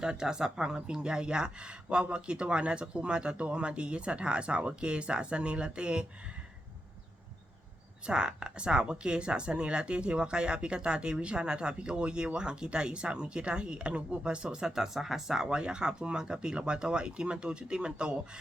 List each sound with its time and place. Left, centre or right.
0.0 s speech: centre
8.0 s speech: right
14.9 s speech: centre